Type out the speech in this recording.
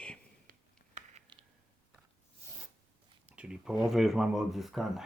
Czyli połowę już mamy odzyskane.